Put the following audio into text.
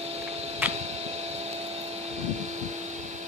(no speech)